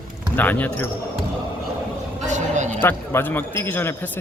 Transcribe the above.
근데 아니야, 트레버. 7번이랑 딱 마지막 뛰기 전에 패스.